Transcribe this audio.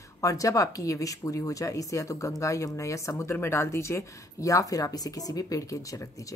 और जब आपकी ये विश पूरी हो जाए, इसे या तो गंगा, यमुना या समुद्र में डाल दीजिए या फिर आप इसे किसी भी पेड़ के नीचे रख दीजिए।